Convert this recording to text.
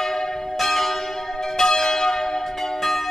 (no speech)